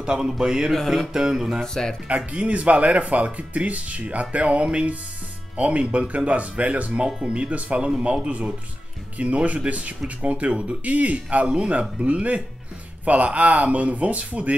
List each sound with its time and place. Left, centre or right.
0.0 s music: centre
0.7 s music: centre
1.6 s speech: centre
2.0 s a man's voice: right